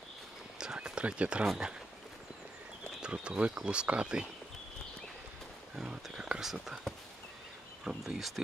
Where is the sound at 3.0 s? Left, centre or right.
Centre.